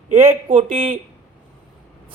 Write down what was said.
1 कोटी.